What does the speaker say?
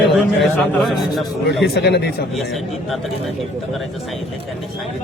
हे सगळ्यांना द्यायचं आपल्याला. यासाठी तातडीनं नियुक्त करायचं सांगितलं. त्यांनी सांगितलं.